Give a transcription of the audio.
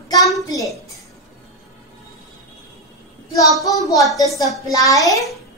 Complete. Proper water supply.